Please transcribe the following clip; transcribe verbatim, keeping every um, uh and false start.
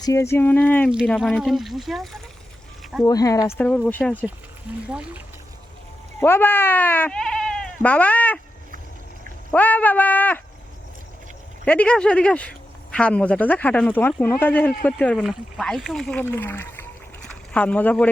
আছে মনে হয় বিনা পানিতে। ও হ্যাঁ, রাস্তার উপর বসে আছে। ও বা বাবা, ও বাবা, এদিকে আসো, এদিকে আসো। হাত মোজা টোজা খাটানো, তোমার কোনো কাজে হেল্প করতে পারবে না। পাইপটা উঁচু করলে হবে। হাত মোজা পরে।